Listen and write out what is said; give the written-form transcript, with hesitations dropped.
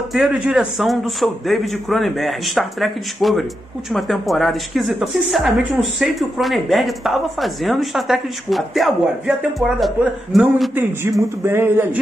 Roteiro e direção do seu David Cronenberg, Star Trek Discovery, última temporada, esquisita. Sinceramente, não sei o que o Cronenberg estava fazendo em Star Trek Discovery. Até agora, vi a temporada toda, não entendi muito bem ele ali.